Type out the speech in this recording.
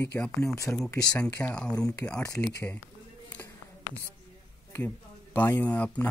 के अपने उपसर्गों की संख्या और उनके अर्थ लिखे। इसके बाईं अपना।